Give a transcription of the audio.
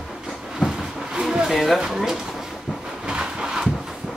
Can you clean it up for me?